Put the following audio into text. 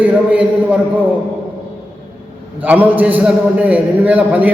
28 వరకు అమలు చేసినటువంటి 2017.